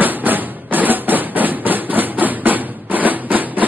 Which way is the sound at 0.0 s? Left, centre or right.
Right.